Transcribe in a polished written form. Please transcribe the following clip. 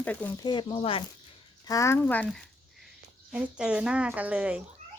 ไปกรุงเทพเมื่อวาน ทั้งวัน ไม่ได้เจอหน้ากันเลย